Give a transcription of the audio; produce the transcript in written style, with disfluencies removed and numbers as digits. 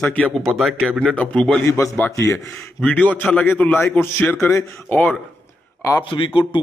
कि आपको पता है कैबिनेट अप्रूवल ही बस बाकी है। वीडियो अच्छा लगे तो लाइक और शेयर करें और आप सभी को।